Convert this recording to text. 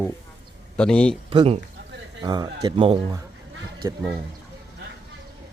ตอนนี้เพิ่ง7 โมง7 โมง